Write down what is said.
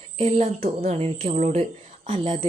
എല്ലാം തോന്നുകയാണ് എനിക്ക് അവളോട്. അല്ലാതെ.